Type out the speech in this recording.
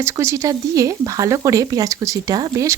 পেঁয়াজ কুচিটা দিয়ে ভালো করে পেঁয়াজ কুচিটা বেশ।